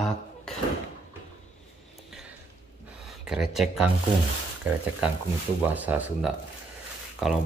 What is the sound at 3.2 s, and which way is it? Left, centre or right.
Speech, centre.